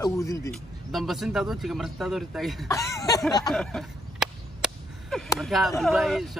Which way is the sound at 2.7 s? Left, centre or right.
Centre.